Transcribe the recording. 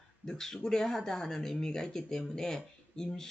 늑수구레하다 하는 의미가 있기 때문에.